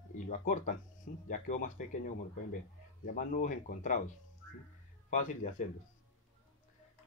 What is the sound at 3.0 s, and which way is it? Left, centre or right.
Speech, left.